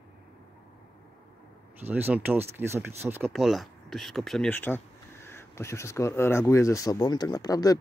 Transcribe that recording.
Że to nie są cząstki, nie są, to są tylko pola. To się wszystko przemieszcza, to się wszystko reaguje ze sobą i tak naprawdę.